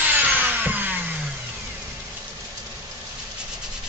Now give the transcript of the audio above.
(no speech)